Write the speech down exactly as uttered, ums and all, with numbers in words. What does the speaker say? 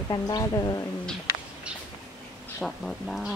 กันได้เลย จอดรถได้